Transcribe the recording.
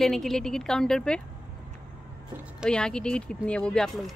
लेने के लिए टिकट काउंटर पे। तो यहाँ की टिकट कितनी है वो भी आप लोग।